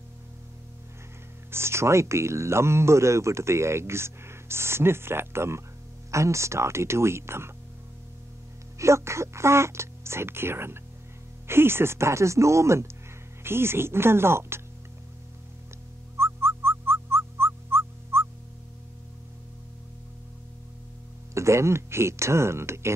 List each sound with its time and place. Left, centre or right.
1.5 s speech: right
8.7 s speech: right
16.2 s music: right
21.4 s speech: right